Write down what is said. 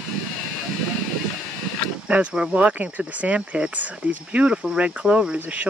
As we're walking through the sand pits, these beautiful red clovers are showing.